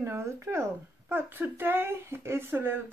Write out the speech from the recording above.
You know the drill. But today it's a little